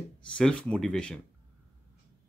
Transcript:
Self motivation.